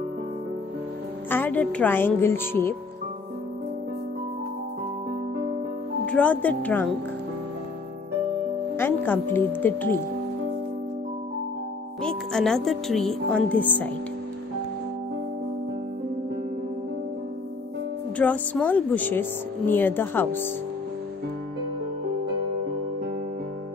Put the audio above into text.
Add a triangle shape. Draw the trunk and complete the tree. Make another tree on this side. Draw small bushes near the house.